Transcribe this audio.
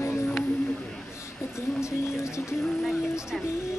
The things we used to do, used to be.